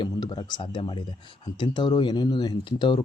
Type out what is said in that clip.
ಮುಂದೆ ಬರೋಕ್ಕೆ ಸಾಧ್ಯ ಮಾಡಿದೆ. ಅಂತಿಂಥವರು ಏನೇನು ಇಂತಿಂಥವ್ರು.